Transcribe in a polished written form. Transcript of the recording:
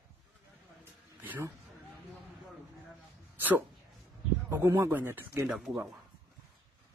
You know? So ogwo omwaganya tetugenda gubawa.